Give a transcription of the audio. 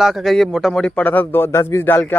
लाख अगर ये मोटा मोटी पड़ा था तो 10-20 डाल के।